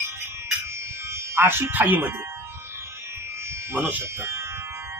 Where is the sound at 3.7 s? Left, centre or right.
Right.